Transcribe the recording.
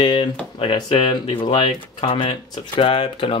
Like I said, leave a like, comment, subscribe, turn on